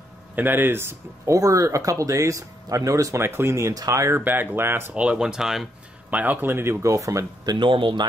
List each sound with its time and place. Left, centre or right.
0.4 s speech: right
4.2 s speech: right
4.9 s speech: centre
6.0 s speech: centre; by 7.2 s right
7.4 s speech: right